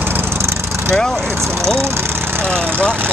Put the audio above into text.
Well, it's an old rock.